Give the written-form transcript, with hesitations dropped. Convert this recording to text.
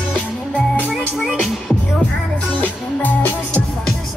Running back. You honestly remember.